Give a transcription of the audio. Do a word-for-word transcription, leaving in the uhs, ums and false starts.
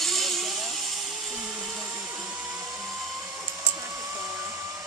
There you go. Perfect form.